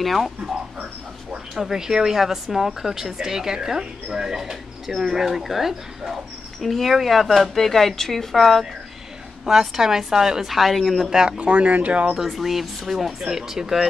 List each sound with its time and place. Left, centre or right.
0.0 s speech: centre
1.5 s a woman's voice: centre
9.5 s a woman's voice: centre
10.5 s a woman's voice: centre; by 12.1 s right
12.1 s a woman's voice: centre